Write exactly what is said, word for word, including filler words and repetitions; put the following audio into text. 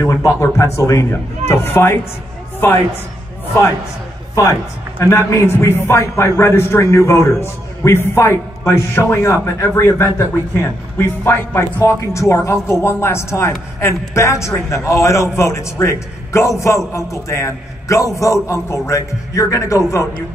In Butler, Pennsylvania, to fight, fight, fight, fight. And that means we fight by registering new voters. We fight by showing up at every event that we can. We fight by talking to our uncle one last time and badgering them. Oh, I don't vote, it's rigged. Go vote, Uncle Dan. Go vote, Uncle Rick. You're gonna go vote. You